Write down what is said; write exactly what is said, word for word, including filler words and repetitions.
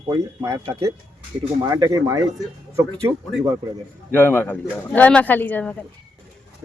করি মায়ের ডাকে, এটুকু মায়ের ডাকে মায়ের সব কিছু জোগাড় করে দেয়। জয় মা কালী, জয় মা। জয় মা কালী, জয় মা কালী।